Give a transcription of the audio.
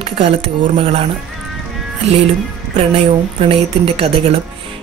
കാലത്തെ ഓർമ്മകളാണ്. അല്ലേലും പ്രണയവും പ്രണയത്തിന്റെ കഥകളും.